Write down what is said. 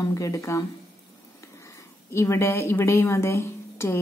നമുക്ക് എടുക്കാം. ഇവിടെയും അതെ.